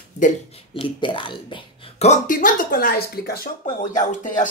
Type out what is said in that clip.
Del literal, ve. Continuando con la explicación, pues ya usted ya